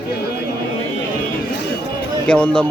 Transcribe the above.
কেমন দাম?